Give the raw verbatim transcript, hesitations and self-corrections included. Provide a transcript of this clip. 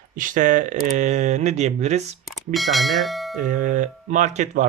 İşte e, ne diyebiliriz? Bir tane e, market var.